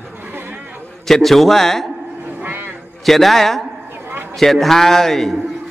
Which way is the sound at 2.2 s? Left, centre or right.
Right.